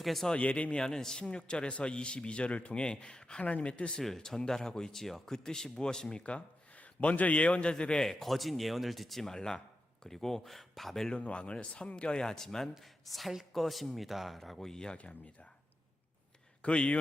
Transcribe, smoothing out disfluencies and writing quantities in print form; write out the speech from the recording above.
계속해서 예레미야는 16절에서 22절을 통해 하나님의 뜻을 전달하고 있지요. 그 뜻이 무엇입니까? 먼저 예언자들의 거짓 예언을 듣지 말라. 그리고 바벨론 왕을 섬겨야지만 살 것입니다 라고 이야기합니다. 그 이유는